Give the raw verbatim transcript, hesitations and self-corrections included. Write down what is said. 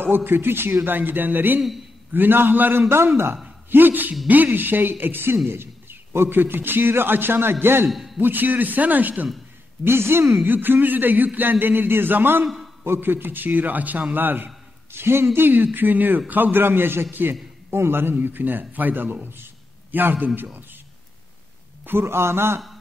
O kötü çığırdan gidenlerin günahlarından da hiçbir şey eksilmeyecektir. O kötü çığırı açana gel, bu çığırı sen açtın, bizim yükümüzü de yüklen denildiği zaman o kötü çığırı açanlar kendi yükünü kaldıramayacak ki onların yüküne faydalı olsun, yardımcı olsun. Kur'an'a.